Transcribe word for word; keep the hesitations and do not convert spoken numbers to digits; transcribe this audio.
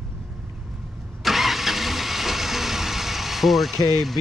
four K B.